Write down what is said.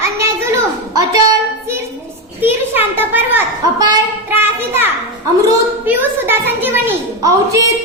अन्याय, जुलूम. अचल. स्थिर, शांत पर्वत. अपाय. त्रासिता. अमृत. पियू सुधा संजीवनी. औचित.